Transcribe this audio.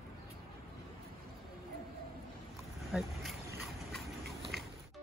はい。